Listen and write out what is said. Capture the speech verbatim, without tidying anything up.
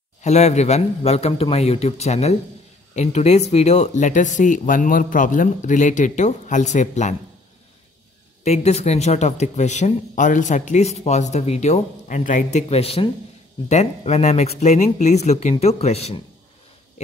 Hello everyone, welcome to my YouTube channel. In today's video, let us see one more problem related to Halsey plan. Take the screenshot of the question or else at least pause the video and write the question. Then when I am explaining, please look into question.